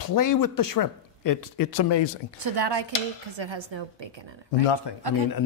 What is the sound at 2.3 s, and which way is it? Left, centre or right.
Speech, right.